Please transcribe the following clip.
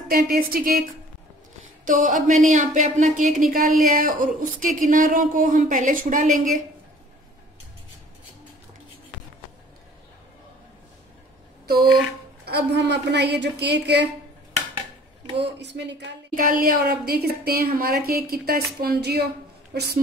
सकते हैं tasty cake. तो अब मैंने यहाँ पे अपना केक निकाल लिया है और उसके किनारों को हम पहले छुड़ा लेंगे। तो अब हम अपना ये जो केक है वो इसमें निकाल लिया और अब देख सकते हैं हमारा केक कितना स्पॉन्जी और।